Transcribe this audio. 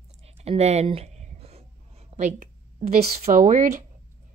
And then, like, this forward.